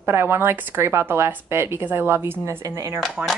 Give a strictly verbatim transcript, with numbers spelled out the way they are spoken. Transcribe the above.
But I wanna like scrape out the last bit because I love using this in the inner corner.